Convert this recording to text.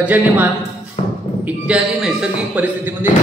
पर्जन्यमान इत्यादी नैसर्गिक परिस्थितीमध्ये.